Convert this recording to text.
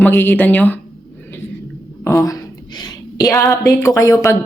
Makikita nyo. Oh. I-update ko kayo pag